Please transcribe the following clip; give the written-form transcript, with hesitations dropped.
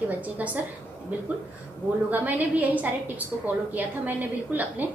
बच्चे का सर बिल्कुल गोल होगा। मैंने भी यही सारे टिप्स को फॉलो किया था। मैंने बिल्कुल अपने